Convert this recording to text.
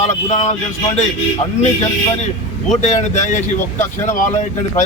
వాళ్ళ గుణాలు తెలుసుకోండి, అన్నీ తెలుసుకొని ఓటేయండి. దయచేసి ఒక్క క్షణం ఆలోచించండి.